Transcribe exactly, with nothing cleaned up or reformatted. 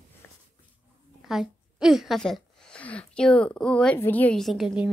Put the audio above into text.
Hi. I fell. Yo, what video you think I'm gonna